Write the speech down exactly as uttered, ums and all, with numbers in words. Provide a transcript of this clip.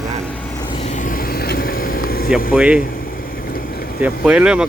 งาน เสียบเปย เสียบเปยเริ่มมา